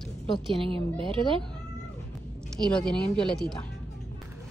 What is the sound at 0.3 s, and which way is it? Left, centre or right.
Speech, centre.